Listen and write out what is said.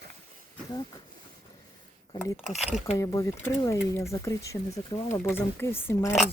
Так. Калітка стукає, бо відкрила її, я закрити ще не закривала, бо замки всі мерзнуть.